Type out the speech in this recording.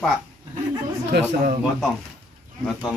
Pak. Gotong. Gotong.